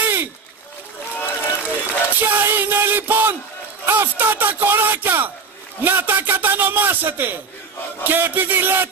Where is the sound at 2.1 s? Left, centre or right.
Right.